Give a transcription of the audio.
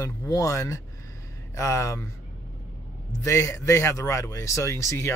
1, they have the right of way. So you can see here.